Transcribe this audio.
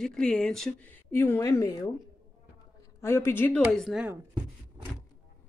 De cliente e um é meu. Aí eu pedi dois, né?